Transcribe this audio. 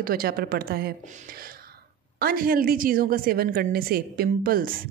त्वचा पर पड़ता है। अनहेल्दी चीज़ों का सेवन करने से पिंपल्स।